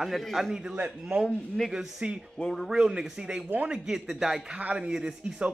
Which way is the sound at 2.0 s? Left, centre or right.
Right.